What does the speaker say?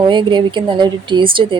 Soya ഗ്രേവിക്ക് നല്ലൊരു taste തരും.